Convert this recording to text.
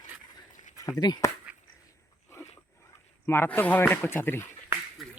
হাতিটি মারাত্মকভাবে অ্যাটাক করছে হাতিটি।